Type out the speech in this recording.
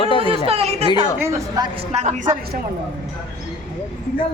Video. నాకు మీసాలు ఇష్టం ఉండవు.